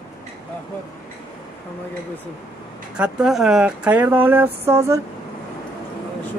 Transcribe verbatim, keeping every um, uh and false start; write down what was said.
Rahmat. Hammaga bo'lsin. Qayerda, qayerdan olyapsiz hozir? Shu.